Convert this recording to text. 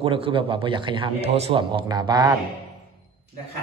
กูน่ะคือแบบว่าบ่อยากให้หำโถส้วมออกหน้าบ้าน